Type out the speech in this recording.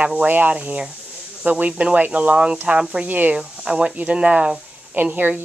Have a way out of here. But we've been waiting a long time for you. I want you to know. And here